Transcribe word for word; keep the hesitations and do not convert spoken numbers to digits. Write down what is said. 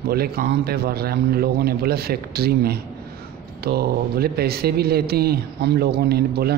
बोले कहाँ पे पढ़ रहे हैं? हम लोगों ने बोला फैक्ट्री में। तो बोले पैसे भी लेते हैं? हम लोगों ने बोला।